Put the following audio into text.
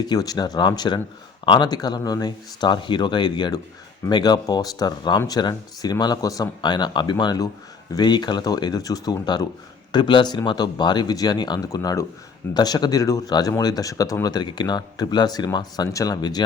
వచ్చిన రామ్ చరణ్ ఆనతి కాలంలోనే స్టార్ హీరోగా ఎదిగాడు. Mega power star Ram Charan సినిమాల కోసం ఆయన అభిమానులు వేయి కళ్ళతో ఎదురు చూస్తూ ఉంటారు. ట్రిపుల్ ఆర్ సినిమాతో భారీ విజయాన్ని అందుకున్నాడు. దర్శకధీరుడు రాజమౌళి దర్శకత్వంలో తెరకెక్కిన triple R cinema సంచలన విజయాన్ని.